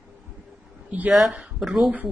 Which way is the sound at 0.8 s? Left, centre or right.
Right.